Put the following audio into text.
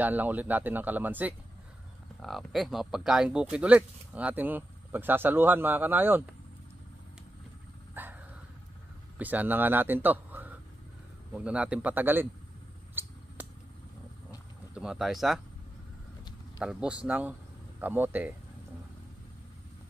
Lang ulit natin ng kalamansi. Okay, mga pagkain bukid ulit ang ating pagsasaluhan, mga kanayon. Umpisa na nga natin to. Huwag na natin patagalin. Ito muna tayo sa talbos ng kamote.